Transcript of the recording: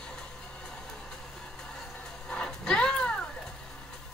Dude!